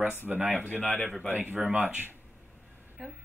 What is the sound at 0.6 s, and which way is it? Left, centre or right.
Speech, left.